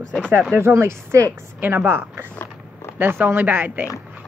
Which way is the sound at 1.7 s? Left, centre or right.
Right.